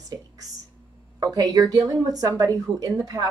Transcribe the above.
Mistakes. Okay, you're dealing with somebody who in the past